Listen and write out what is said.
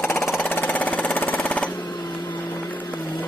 (no speech)